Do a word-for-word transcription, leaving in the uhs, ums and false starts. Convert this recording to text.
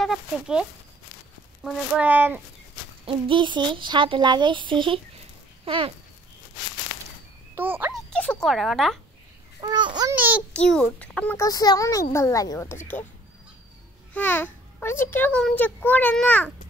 জায়গা থেকে মনে করেন দিছি, সাথে লাগাইছি। হ্যাঁ, তো অনেক কিছু করে ওরা, ওরা অনেক কিউট, আমার কাছে অনেক ভালো লাগে ওদেরকে। হ্যাঁ, ওরা যে কিরকম যে করে না।